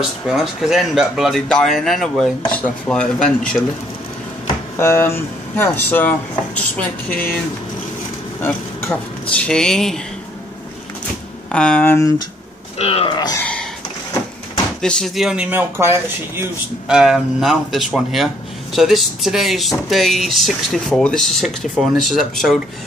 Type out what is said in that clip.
To be honest, because they end up bloody dying anyway and stuff, like, eventually. Yeah, so I'm just making a cup of tea, and this is the only milk I actually use now, this one here. So today's day 64, this is 64, and this is episode